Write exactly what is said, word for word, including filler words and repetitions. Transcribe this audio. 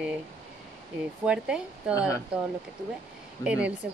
Eh, fuerte todo, Ajá. todo lo que tuve. En el